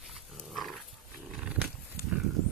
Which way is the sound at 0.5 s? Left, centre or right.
Centre.